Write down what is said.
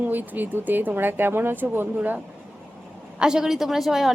With ঋতুতে। তোমরা কেমন আছো বন্ধুরা? আশা করি তোমরা সবাই।